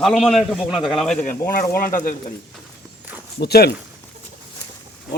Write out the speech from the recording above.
ভালো মানের একটা বকনা দেখালাম ভাই, দেখেন বকনাটা, ওলানটা দেখেন খালি, বুঝছেন?